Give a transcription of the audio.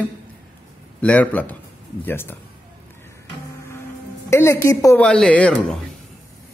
Leer plato. Ya está. El equipo va a leerlo.